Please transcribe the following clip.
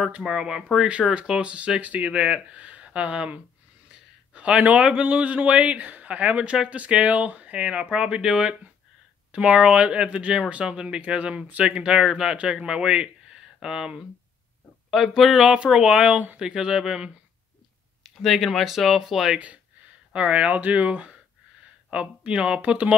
Work tomorrow, but I'm pretty sure it's close to 60 that I know I've been losing weight. I haven't checked the scale, and I'll probably do it tomorrow at the gym or something because I'm sick and tired of not checking my weight. I put it off for a while because I've been thinking to myself, like, all right, I'll put the